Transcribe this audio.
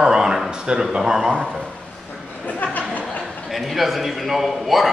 On it instead of the harmonica. And he doesn't even know what